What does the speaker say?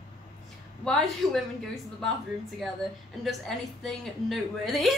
Why do women go to the bathroom together, and does anything noteworthy?